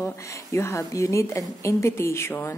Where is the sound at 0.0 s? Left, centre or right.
Left.